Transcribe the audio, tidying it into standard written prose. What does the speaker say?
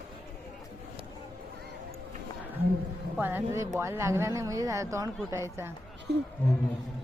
कोणाचा ते बॉल लागला नाही म्हणजे झालं तोंड फुटायचा.